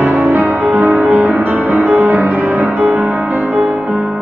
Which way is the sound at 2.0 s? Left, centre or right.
Right.